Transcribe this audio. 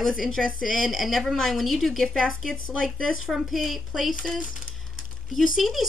Was interested in, and never mind, when you do gift baskets like this from places, you see these